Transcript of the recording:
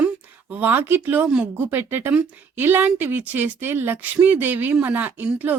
వాకిట్లో ముగ్గు పెట్టటం ఇలాంటివి చేస్తే లక్ష్మీదేవి మన ఇంట్లో.